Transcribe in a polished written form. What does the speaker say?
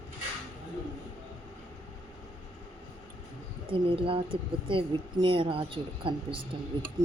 దీన్ని ఇలా తిప్పితే విఘ్నరాజుడు కనిపిస్తుంది.